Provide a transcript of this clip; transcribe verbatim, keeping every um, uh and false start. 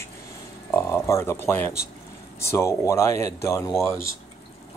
uh, are the plants. So what I had done was